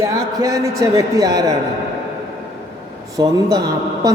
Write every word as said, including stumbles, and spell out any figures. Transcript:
വ്യാഖ്യാനിച്ച വ്യക്തി ആരാണ്? സ്വന്തം അപ്പൻ.